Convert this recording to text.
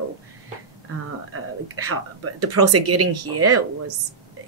But the process getting here was